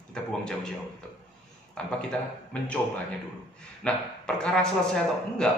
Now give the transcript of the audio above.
Kita buang jauh-jauh gitu, tanpa kita mencobanya dulu. Nah, perkara selesai atau enggak.